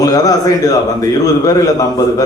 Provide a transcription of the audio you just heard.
உங்களுக்கு அதான் assigned job. அந்த 20 பேர் இல்லை அந்த 50 பேர்.